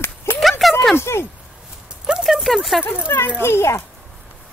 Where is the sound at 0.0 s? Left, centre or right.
Left.